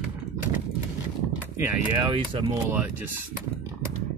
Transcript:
You know, Yowies are more like just